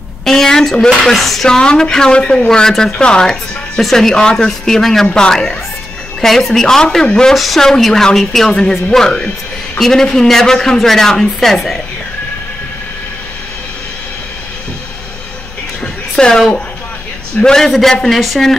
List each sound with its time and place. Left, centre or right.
0.2 s speech: centre
1.6 s speech: centre
7.3 s a woman's voice: centre
15.8 s music: centre
17.4 s speech: centre
17.6 s a woman's voice: centre